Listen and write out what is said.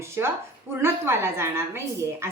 आयुष्य पूर्णत्वाला जाणार नाहीये.